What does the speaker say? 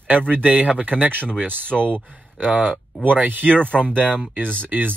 every day have a connection with. So what I hear from them is